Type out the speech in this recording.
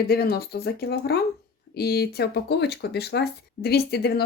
90 за кілограм. І ця упаковочка обійшлась 290.